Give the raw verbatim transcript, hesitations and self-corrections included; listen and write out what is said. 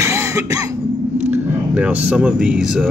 Now, some of these uh,